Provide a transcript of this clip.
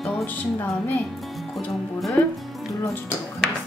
넣어주신 다음에 고정보를 눌러주도록 하겠습니다.